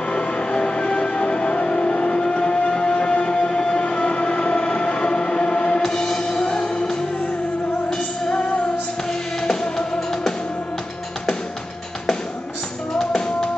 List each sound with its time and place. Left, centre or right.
0.1 s music: left
5.8 s music: centre
6.4 s music: left
9.4 s music: centre